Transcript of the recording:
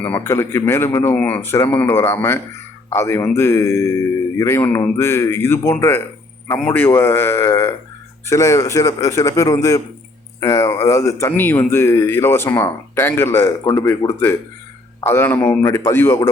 அந்த மக்களுக்கு மேலும் மேலும் சிரமங்கள் வராமல் அதை வந்து இறைவன் வந்து இது போன்ற நம்முடைய சில சில சில பேர் வந்து அதாவது தண்ணி வந்து இலவசமாக டேங்கரில் கொண்டு போய் கொடுத்து அதெல்லாம் நம்ம முன்னாடி பதிவாக கூட.